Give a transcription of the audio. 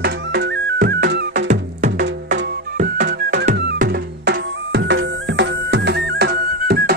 (no speech)